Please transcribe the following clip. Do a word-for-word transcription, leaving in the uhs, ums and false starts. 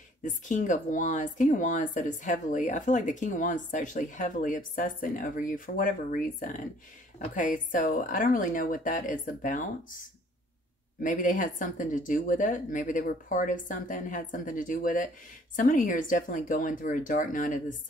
This King of Wands, King of Wands that is heavily, I feel like the King of Wands is actually heavily obsessing over you for whatever reason. Okay, so I don't really know what that is about. Maybe they had something to do with it. Maybe they were part of something, had something to do with it. Somebody here is definitely going through a dark night of the